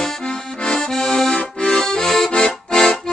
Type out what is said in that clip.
(no speech)